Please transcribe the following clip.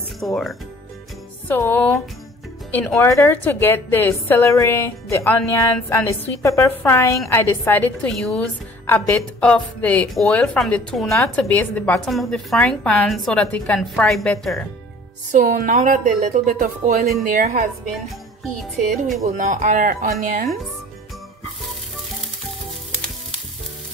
Store. So in order to get the celery, the onions, and the sweet pepper frying, I decided to use a bit of the oil from the tuna to base the bottom of the frying pan so that it can fry better. So now that the little bit of oil in there has been heated, we will now add our onions.